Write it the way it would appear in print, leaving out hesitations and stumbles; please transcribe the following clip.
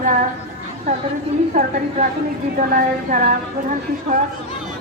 আমরা 17টি সরকারি প্রাথমিক বিদ্যালয়ের যারা প্রধান শিক্ষক।